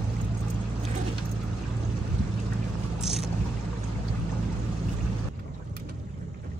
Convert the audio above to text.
(no speech)